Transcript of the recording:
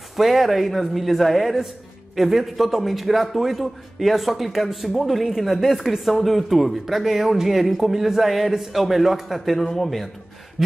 Fera aí nas milhas aéreas. Evento totalmente gratuito e é só clicar no segundo link na descrição do YouTube para ganhar um dinheirinho com milhas aéreas, é o melhor que está tendo no momento.